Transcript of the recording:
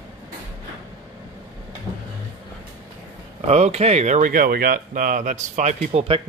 Okay, there we go. We got, that's 5 people picked.